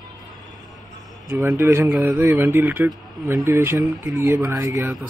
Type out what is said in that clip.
जो वेंटिलेशन कहा जाता है, ये वेंटिलेशन के लिए बनाया गया था।